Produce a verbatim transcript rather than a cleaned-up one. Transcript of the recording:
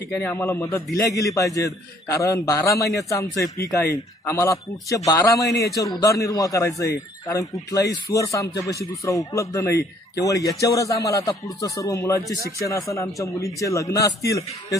ठिकाणी आम्हाला मदत दिल्या गेली पाहिजेत, कारण बारा महिन्याचं आमचं हे पीक आहे. आम्हाला पुढचे बारा महिने याच्यावर उदरनिर्वाह करायचं आहे, कारण कुठलाही सोर्स आमच्यापाशी दुसरा उपलब्ध नाही. केवळ याच्यावरच आम्हाला आता पुढचं सर्व मुलांचे शिक्षण असेल, आमच्या मुलींचे लग्न असतील, हे.